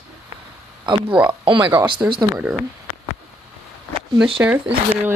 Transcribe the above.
Bruh. Oh my gosh, there's the murderer. And the sheriff is literally